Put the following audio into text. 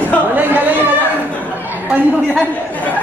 Galing, galing, galing. Panyo yan.